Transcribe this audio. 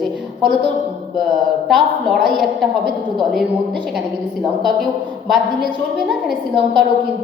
ফলত টাফ লড়াই একটা হবে দুটো দলের মধ্যে। সেখানে কিন্তু শ্রীলঙ্কাকেও বাদ দিলে চলবে না, এখানে শ্রীলঙ্কারও কিন্তু।